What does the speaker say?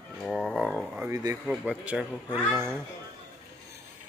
वाह, अभी देखो बच्चा को खेलना है।